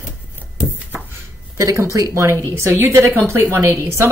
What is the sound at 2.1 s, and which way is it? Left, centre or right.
A woman's voice, right.